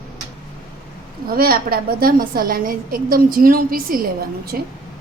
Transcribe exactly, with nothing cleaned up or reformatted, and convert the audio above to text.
હવે આપણા બધા મસાલાને એકદમ ઝીણું પીસી લેવાનું છે.